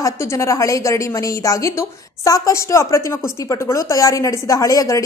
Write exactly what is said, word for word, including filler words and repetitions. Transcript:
ಹತ್ತು ಜನರ ಹಳೆ ಗರಡಿ ಮನೆ ಇದಾಗಿದ್ದು, ಸಾಕಷ್ಟು ಅಪ್ರತಿಮ ಕುಸ್ತಿಪಟುಗಳು ತಯಾರಿ ನಡೆಸಿದ ಹಳೆಯ ಗರಡಿ.